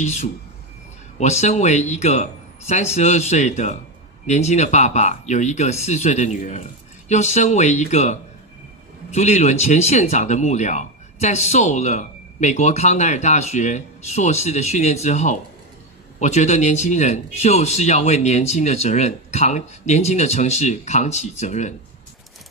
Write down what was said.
础。我身为一个32岁的年轻的爸爸，有一个4岁的女儿，又身为一个朱立伦前县长的幕僚，在受了美国康奈尔大学硕士的训练之后，我觉得年轻人就是要为年轻的责任扛，年轻的城市扛起责任。